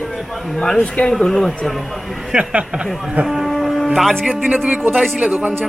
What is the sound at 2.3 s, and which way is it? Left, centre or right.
Speech, right.